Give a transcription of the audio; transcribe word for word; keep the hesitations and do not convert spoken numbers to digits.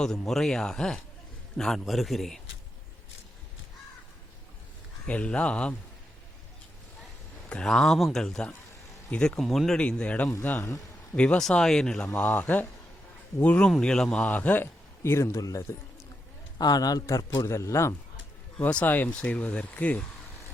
முறையாக நான் வருகிறேன். எல்லாம் கிராமங்கள் தான். இதுக்கு முன்னாடி இந்த இடம்தான் விவசாய நிலமாக, உழும் நிலமாக இருந்துள்ளது. ஆனால் தற்பொழுதெல்லாம் விவசாயம் செய்வதற்கு.